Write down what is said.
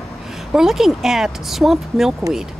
We're looking at swamp milkweed.